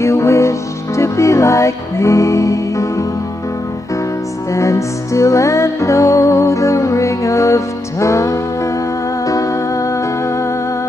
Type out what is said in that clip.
You wish to be like me, stand still and know the ring of time.